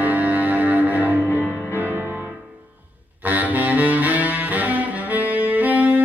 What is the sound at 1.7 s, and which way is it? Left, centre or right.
Music, right.